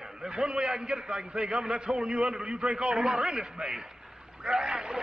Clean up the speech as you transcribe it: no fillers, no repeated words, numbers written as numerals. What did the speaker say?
There's one way I can get it that I can think of, and that's holding you under till you drink all the water in this bay.